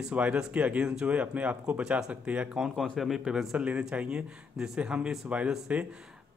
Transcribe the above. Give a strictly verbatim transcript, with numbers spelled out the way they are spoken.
इस वायरस के अगेंस्ट जो है अपने आप को बचा सकते हैं, या कौन कौन से हमें प्रिवेंशन लेने चाहिए जिससे हम इस वायरस से।